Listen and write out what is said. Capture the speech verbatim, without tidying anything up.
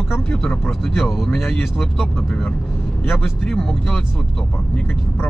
Компьютера просто делал. У меня есть лэптоп, например. Я бы стрим мог делать с лэптопа. Никаких проблем.